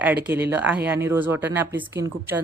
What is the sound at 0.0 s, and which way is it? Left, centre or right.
Speech, centre.